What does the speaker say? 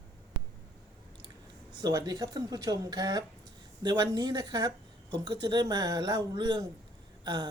สวัสดีครับท่านผู้ชมครับ ในวันนี้นะครับ ผมก็จะได้มาเล่าเรื่อง